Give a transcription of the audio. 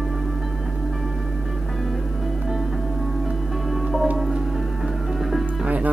Alright, now.